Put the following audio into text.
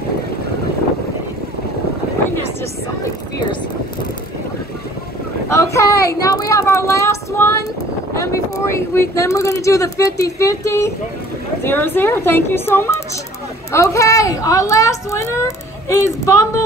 The wind is just something fierce. Okay, now we have our last one. And before we then we're going to do the 50-50. 0-0. Thank you so much. Okay, our last winner is Bumble.